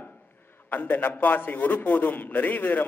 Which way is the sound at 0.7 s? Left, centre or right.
Left.